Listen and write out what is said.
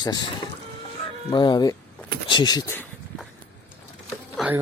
Bayağı bir çeşit.